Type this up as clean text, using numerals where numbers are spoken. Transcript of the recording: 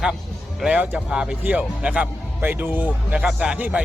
ครับแล้วจะพาไปเที่ยวนะครับ ไปดูนะครับสถานที่ใหม่